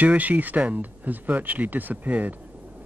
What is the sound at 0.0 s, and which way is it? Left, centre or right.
Speech, right.